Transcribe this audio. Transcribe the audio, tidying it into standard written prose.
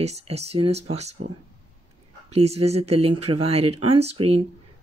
As soon as possible. Please visit the link provided on screen.